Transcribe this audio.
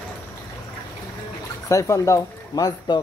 সাইফান দাও, মাছ দাও।